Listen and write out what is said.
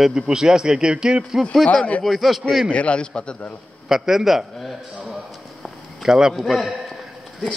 Εντυπωσιάστηκα. Και κύριε, πού ήταν ο βοηθός, πού είναι; Έλα, δεις πατέντα, έλα. Πατέντα. Καλά που πάτε.